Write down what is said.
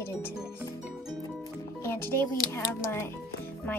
Get into this. And today we have my